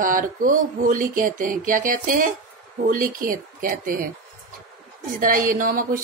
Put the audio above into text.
को होली कहते हैं। क्या कहते हैं? होली कहते हैं। इसी तरह ये नौवां क्वेश्चन।